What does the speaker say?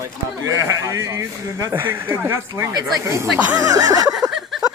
Yeah, the nuts linger. It's like.